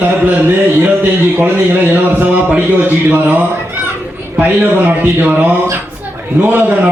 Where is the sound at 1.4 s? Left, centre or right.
Right.